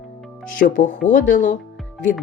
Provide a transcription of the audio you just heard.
що походило від